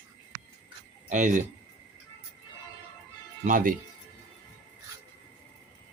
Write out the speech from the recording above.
এই যে মাদি।